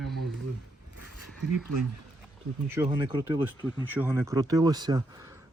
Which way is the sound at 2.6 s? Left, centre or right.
Centre.